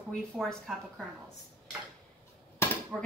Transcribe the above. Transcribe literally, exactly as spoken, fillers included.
three-fourths cup of kernels. We're